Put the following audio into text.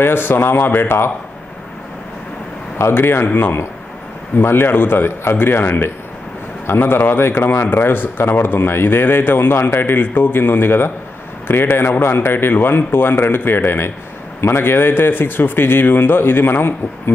OS Sonoma beta agree అంటున్నాము. మళ్ళీ అడుగుతుంది అగ్రి అనండి. అన్న తర్వాత ఇక్కడ మన డ్రైవ్స్ కనబడుతున్నాయి. ఇది ఏదైతే ఉందో అన్టైటిల్ 2 కింద ఉంది కదా, క్రియేట్ అయినప్పుడు అన్టైటిల్ 1, 2 అని రెండు క్రియేట్ అయినాయి. మనకు ఏదైతే 650 GB ఉందో ఇది మనం